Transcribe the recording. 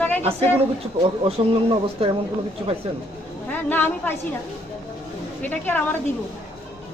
আজকে কোনো কিছু অসংলগ্ন অবস্থায় এমন কোনো কিছু পাইছেন? হ্যাঁ, না, আমি পাইছি না। এটা কি আর আমার দিব?